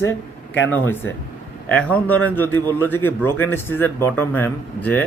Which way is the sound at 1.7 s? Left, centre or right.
Centre.